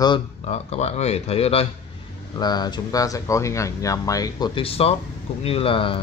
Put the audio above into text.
Hơn. Đó, các bạn có thể thấy ở đây là chúng ta sẽ có hình ảnh nhà máy của Tissot cũng như là